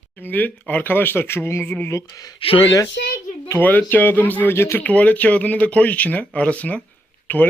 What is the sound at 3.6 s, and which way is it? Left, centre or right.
Speech, left.